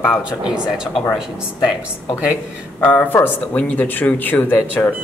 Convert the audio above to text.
About is that operation steps. Okay, first we need to choose that.